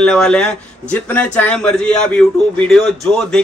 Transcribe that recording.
मिलने वाले हैं। जितने चाहे मर्जी आप यूट्यूब वीडियो जो देख।